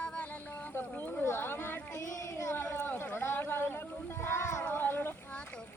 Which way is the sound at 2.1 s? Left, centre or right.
Left.